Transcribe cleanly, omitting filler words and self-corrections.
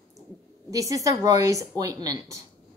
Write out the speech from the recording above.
This is the rose ointment.